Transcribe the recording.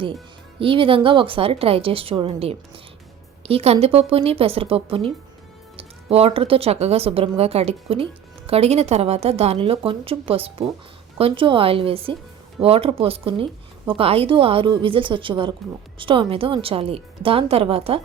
ఈ విధంగా ఒకసారి ట్రై చేసి చూడండి. ఈ కందిపప్పుని పెసరపప్పుని వాటర్తో చక్కగా శుభ్రంగా కడుక్కుని, కడిగిన తర్వాత దానిలో కొంచెం పసుపు, కొంచెం ఆయిల్ వేసి వాటర్ పోసుకుని ఒక 5-6 విజిల్స్ వచ్చే వరకు స్టవ్ మీద ఉంచాలి. దాని తర్వాత.